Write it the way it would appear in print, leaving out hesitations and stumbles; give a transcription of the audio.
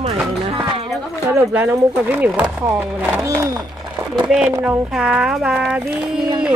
ใหม่เลยนะ สรุปแล้วน้องมุกกับพี่หมิวก็คลองแล้ว นี่ นี่เป็นรองเท้าบาร์บี้